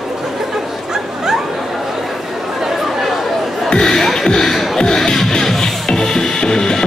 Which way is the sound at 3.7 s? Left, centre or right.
Centre.